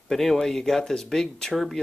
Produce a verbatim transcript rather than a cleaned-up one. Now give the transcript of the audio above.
But anyway, you got this big turbulent.